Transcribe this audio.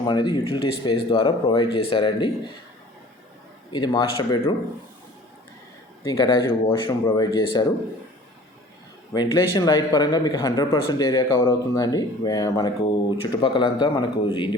అనేది utility space ద్వారా provide చేశారండి. ఇది మాస్టర్ బెడ్రూమ్. దీనికి attached washroom provide చేశారు. వెంటిలేషన్, లైట్ పరంగా మీకు 100% ఏరియా కవర్ అవుతుందండి. మనకు చుట్టుపక్కలంతా మనకు.